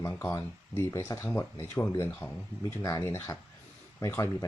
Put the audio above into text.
มังกรดีไปซะทั้งหมดในช่วงเดือนของมิถุนายนนี้นะครับ ไม่ค่อยมีปัญ